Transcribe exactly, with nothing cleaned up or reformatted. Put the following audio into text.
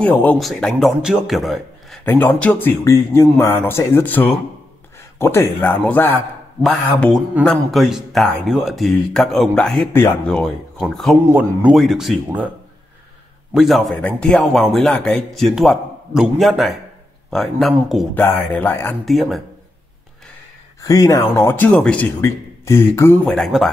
Nhiều ông sẽ đánh đón trước kiểu đấy, đánh đón trước xỉu đi, nhưng mà nó sẽ rất sớm. Có thể là nó ra ba, bốn, năm cây tài nữa thì các ông đã hết tiền rồi, còn không còn nuôi được xỉu nữa. Bây giờ phải đánh theo vào mới là cái chiến thuật đúng nhất này. Đấy, năm củ tài này lại ăn tiếp này. Khi nào nó chưa về xỉu đi thì cứ phải đánh vào tài.